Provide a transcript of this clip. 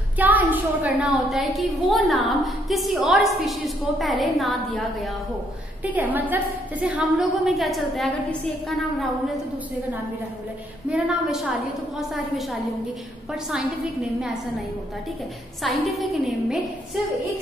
क्या इंश्योर करना होता है कि वो नाम किसी और स्पीशीज को पहले ना दिया गया हो, ठीक है। मतलब जैसे हम लोगों में क्या चलता है, अगर किसी एक का नाम राहुल है तो दूसरे का नाम भी राहुल है, मेरा नाम वैशाली है तो बहुत सारी वैशाली होंगी, but scientific name में ऐसा नहीं होता, ठीक है। साइंटिफिक नेम में सिर्फ एक